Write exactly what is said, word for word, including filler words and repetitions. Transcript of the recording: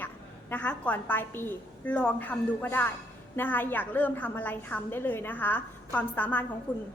นะคะ ก่อนปลายปีลองทำดูก็ได้นะคะ อยากเริ่มทำอะไรทำได้เลยนะคะ ความสามารถของคุณ